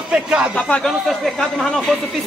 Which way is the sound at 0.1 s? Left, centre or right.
Right.